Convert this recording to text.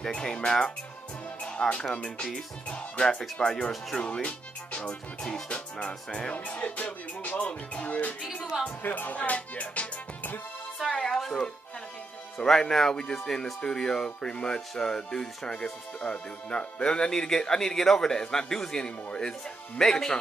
That came out. I Come in Peace. Graphics by yours truly, Rosie Batista. Know what I'm saying? You said tell me to move on if you ready. You can move on. Okay, yeah. Sorry, I wasn't kind of paying attention. So right now we just in the studio, pretty much. Doozy's trying to get some. Dude, not. I need to get over that. It's not Doozy anymore. It's Megatron.